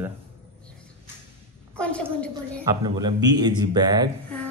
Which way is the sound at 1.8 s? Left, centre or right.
Centre.